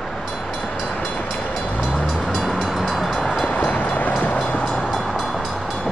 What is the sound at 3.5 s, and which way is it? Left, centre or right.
Train, left.